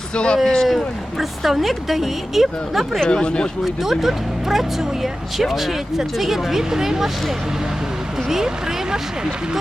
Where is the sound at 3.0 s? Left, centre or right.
Left.